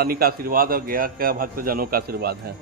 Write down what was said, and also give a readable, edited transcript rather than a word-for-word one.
रानी का आशीर्वाद और गया का भक्तजनों का आशीर्वाद है।